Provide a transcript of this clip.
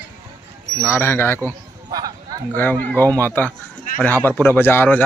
ला रहे हैं गाय को, गौ माता। और यहाँ पर पूरा बाजार।